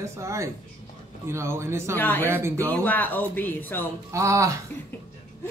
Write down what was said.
That's all right. You know, and it's something to grab and go. BYOB. So.